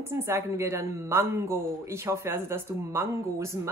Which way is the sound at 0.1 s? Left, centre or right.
Centre.